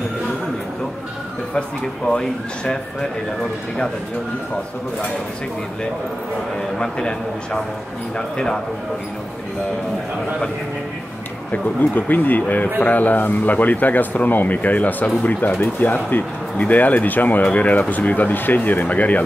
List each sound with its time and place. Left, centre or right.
2.0 s speech: centre
6.6 s speech: centre
11.5 s speech: left